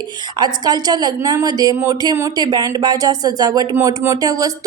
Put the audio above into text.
आजकालच्या लग्नामध्ये मोठे मोठे बँडबाजा, सजावट, मोठमोठ्या वस्तू.